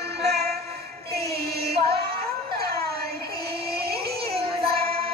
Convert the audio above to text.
Tỷ quán tài tin.